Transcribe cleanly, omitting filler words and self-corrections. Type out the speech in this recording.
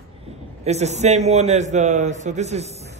It's the same one as the, so this is